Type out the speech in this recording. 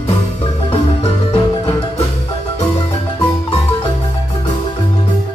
(no speech)